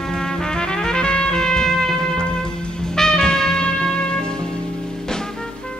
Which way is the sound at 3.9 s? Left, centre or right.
Left.